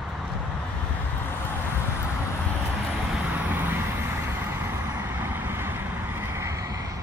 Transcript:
(no speech)